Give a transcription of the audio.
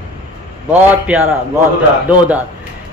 बहुत प्यारा, बहुत प्यारा, दो दांत।